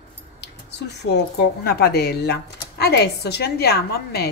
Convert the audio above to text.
Sul fuoco una padella. Adesso ci andiamo a mettere.